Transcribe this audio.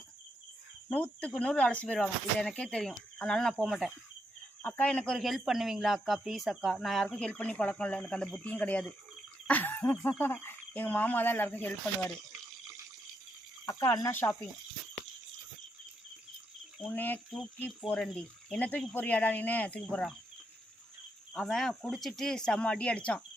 100க்கு 100 அழைச்சி போயிடுவாங்க. இது எனக்கே தெரியும். அதனால நான் போக மாட்டேன். அக்கா, எனக்கு ஒரு ஹெல்ப் பண்ணுவீங்களா அக்கா? ப்ளீஸ் அக்கா. நான் யாருக்கும் ஹெல்ப் பண்ணி பழக்கம் இல்லை. எனக்கு அந்த புத்தியும் கிடையாது. எங்கள் மாமா தான் எல்லாருக்கும் ஹெல்ப் பண்ணுவார். அக்கா, அண்ணா ஷாப்பிங். உன்னைய தூக்கி போகிறேன்டி. என்ன தூக்கி போறியாடா? நீனு தூக்கி போடுறான். அவன் குடிச்சிட்டு செம்ம அடி அடித்தான்.